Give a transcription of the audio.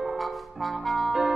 (no speech)